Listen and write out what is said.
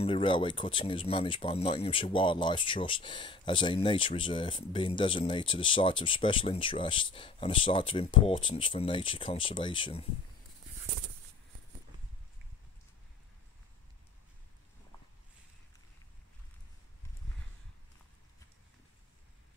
Railway Cutting is managed by Nottinghamshire Wildlife Trust as a nature reserve, being designated a site of special interest and a site of importance for nature conservation.